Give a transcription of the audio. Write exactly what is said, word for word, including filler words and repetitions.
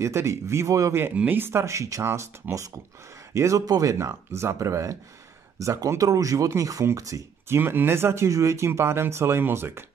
Je tedy vývojově nejstarší část mozku. Je zodpovědná za prvé za kontrolu životních funkcí, tím nezatěžuje tím pádem celý mozek.